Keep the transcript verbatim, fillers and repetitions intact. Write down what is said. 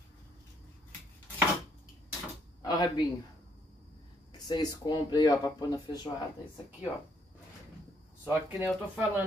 Ó o rabinho que vocês compram aí, ó, pra pôr na feijoada. Isso aqui, ó. Só que nem eu tô falando.